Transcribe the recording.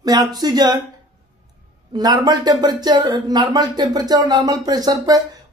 में oxygen normal temperature और normal pressure पे।